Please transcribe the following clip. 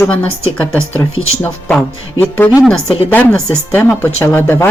Катастрофічно впав. Відповідно, солідарна система почала давати